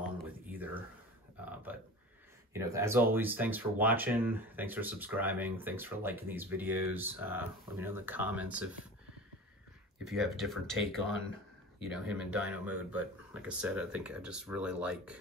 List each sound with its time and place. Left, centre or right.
0.5 s a sound: centre
2.5 s speech: centre
10.0 s speech: centre